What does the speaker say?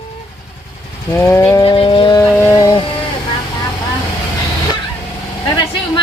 เออ ไปซื้อมา.